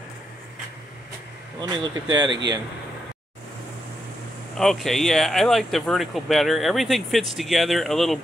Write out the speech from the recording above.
Let me look at that again. Okay, yeah, I like the vertical better. Everything fits together a little